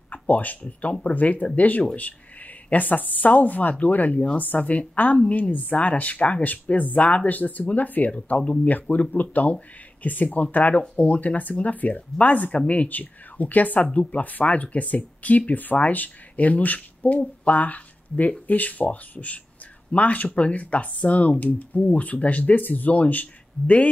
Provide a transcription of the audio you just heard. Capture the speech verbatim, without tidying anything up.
A postos. Então aproveita desde hoje. Essa salvadora aliança vem amenizar as cargas pesadas da segunda-feira, o tal do Mercúrio-Plutão, que se encontraram ontem na segunda-feira. Basicamente, o que essa dupla faz, o que essa equipe faz, é nos poupar de esforços. Marte, o planeta da ação, do impulso, das decisões,